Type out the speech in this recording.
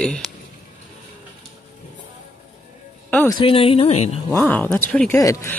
Oh, $3.99. Wow, that's pretty good.